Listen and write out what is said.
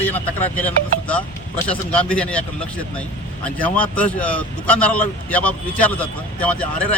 यांना तक्रार केल्यानंतर सुद्धा प्रशासन गांभीर्याने याकडे लक्ष देत नाही आणि जेव्हा दुकानदाराला याबाबत विचारलं जातं तेव्हा ते RRI.